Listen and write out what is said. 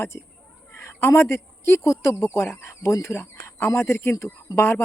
আমাদের কি কর্তব্য করা বন্ধুরা, আমাদের কিন্তু বারবার।